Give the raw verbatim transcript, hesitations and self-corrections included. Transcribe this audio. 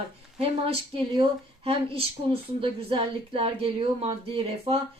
Hem aşk geliyor hem iş konusunda güzellikler geliyor, maddi refah.